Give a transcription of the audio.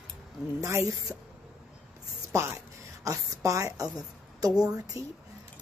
Nice spot, a spot of authority.